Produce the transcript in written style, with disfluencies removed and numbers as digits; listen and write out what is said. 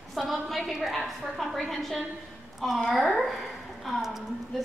Some of my favorite apps for comprehension are this.